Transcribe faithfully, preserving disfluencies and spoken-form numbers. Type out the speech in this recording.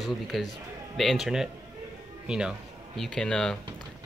Because the internet, you know, you can uh,